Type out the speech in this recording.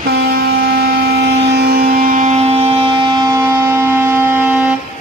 (no speech)